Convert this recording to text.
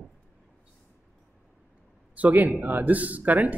So again, this current